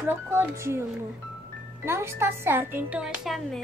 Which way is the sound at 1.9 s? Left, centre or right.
Centre.